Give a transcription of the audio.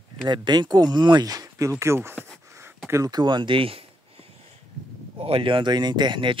Ela é bem comum aí, pelo que eu andei olhando aí na internet.